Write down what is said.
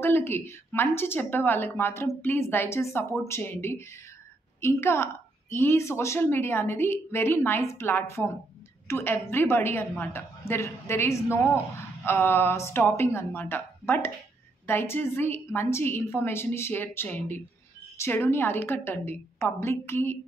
ఒకళ్ళకి మంచి చెప్పే వాళ్ళకి మాత్రం ప్లీజ్ దయచేసి సపోర్ట్ చేయండి. ఇంకా ఈ సోషల్ మీడియా అనేది very nice platform to everybody అనమాట. There is no stopping అనమాట. బట్ దయచేసి మంచి ఇన్ఫర్మేషన్ని షేర్ చేయండి, చెడుని అరికట్టండి. పబ్లిక్కి.